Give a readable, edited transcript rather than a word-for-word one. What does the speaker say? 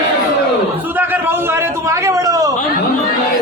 सुधाकर भाऊ, अरे तुम आगे बढ़ो.